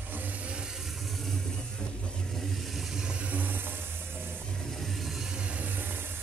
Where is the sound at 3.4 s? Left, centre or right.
Right.